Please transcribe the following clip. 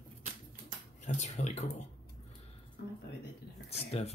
That's really cool. I like the way they did her hair.